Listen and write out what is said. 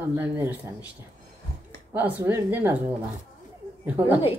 Ben verirsem işte. Bazı ver demez oğlan. Öyle.